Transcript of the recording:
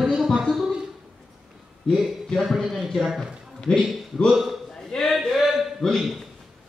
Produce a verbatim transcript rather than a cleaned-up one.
का पार्सल तो नहीं? ये चिराग पटेल का नहीं, चिराग का। Ready, roll, rolling.